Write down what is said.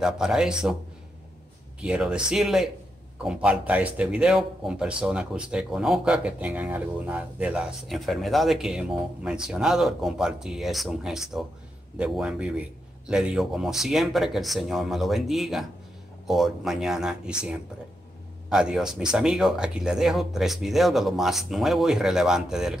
Para eso, quiero decirle, comparta este video con personas que usted conozca que tengan alguna de las enfermedades que hemos mencionado. El compartir es un gesto de buen vivir. Le digo como siempre que el Señor me lo bendiga hoy, mañana y siempre. Adiós, mis amigos. Aquí les dejo tres videos de lo más nuevo y relevante del